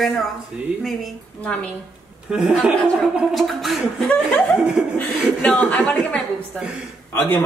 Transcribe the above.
General. See? Maybe. Not me. I'm natural. No, I want to get my boobs done. I'll get